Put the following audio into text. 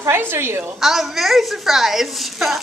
Surprised are you? I'm very surprised.